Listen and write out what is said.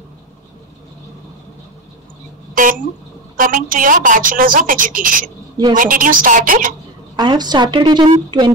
Then coming to your Bachelor's of Education. Yes. When did you start it? I have started it in